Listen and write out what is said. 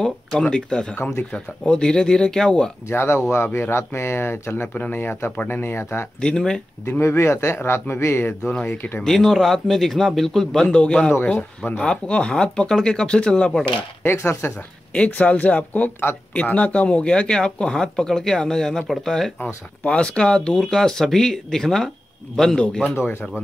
कम दिखता था। कम दिखता था। और धीरे धीरे क्या हुआ? ज़्यादा हुआ। अभी रात में चलने फिरने नहीं आता, पढ़ने नहीं आता। दिन में? दिन में भी आते, रात में भी, दोनों एक ही टाइम। दिन और रात में दिखना बिल्कुल बंद हो गया। बंद हो गया सर, बंद। आपको हाथ पकड़ के कब से चलना पड़ रहा है? एक साल से सर। एक साल से आपको इतना कम हो गया कि आपको हाथ पकड़ के आना जाना पड़ता है। हाँ सर। पास का दूर का सभी दिखना बंद हो गया। बंद हो गया सर, बंद।